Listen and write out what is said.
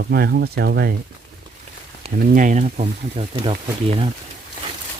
ดอกน้อยเขาก็จะเอาไว้ ให้มันใหญ่นะครับผมเขาจะเอาแต่ดอกพอดีนะครับ